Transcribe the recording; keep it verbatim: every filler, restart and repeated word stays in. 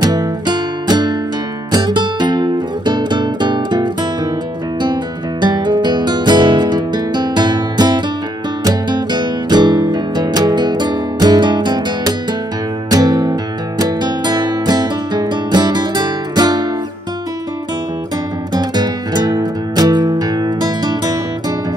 (no speech)